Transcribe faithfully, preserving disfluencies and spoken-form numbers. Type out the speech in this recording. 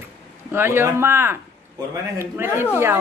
เนื้อเยอะมาก ปวดไหมนะเห็น เม็ดนิดเดียว